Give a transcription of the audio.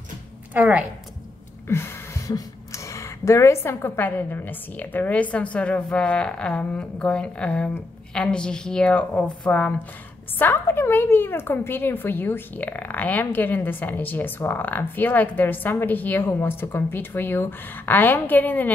All right. There is some competitiveness here. There is some sort of energy here of somebody maybe even competing for you here. I am getting this energy as well. I feel like there's somebody here who wants to compete for you. I am getting an